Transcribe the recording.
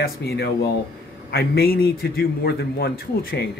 Ask me, you know, well, I may need to do more than one tool change.